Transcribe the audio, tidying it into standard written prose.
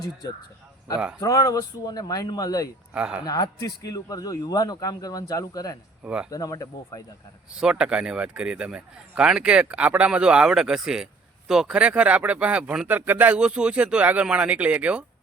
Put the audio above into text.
ઇજ્જત છે. આ ત્રણ વસ્તુઓને માઇન્ડમાં લઈ હા હા અને હાથથી સ્કિલ ઉપર જો યુવાનો કામ કરવાનું ચાલુ કરે ને, તો એના માટે બહુ ફાયદાકારક. 100 ટકાની વાત કરીએ તમે, કારણ કે આપણામાં જો આવડત હશે તો ખરેખર આપણે પાસે ભણતર કદાચ ઓછું હશે તો આગળ માણસ નીકળી શકે હો.